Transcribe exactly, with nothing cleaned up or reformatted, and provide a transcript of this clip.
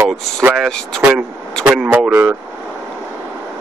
Slash twin twin motor.